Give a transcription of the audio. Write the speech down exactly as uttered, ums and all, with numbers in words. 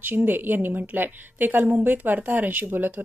शिंदे यांनी म्हटलंय. ते काल मुंबईत वार्ताहरांशी बोलत होते.